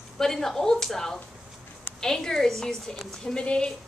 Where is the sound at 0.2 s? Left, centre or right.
Centre.